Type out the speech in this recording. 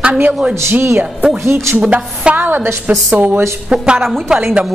A melodia, o ritmo da fala das pessoas, para muito além da